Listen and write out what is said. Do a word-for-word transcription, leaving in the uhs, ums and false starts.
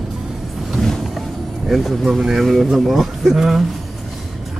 Ernsthaft machen wir nachher mit unserem Auto. Ja.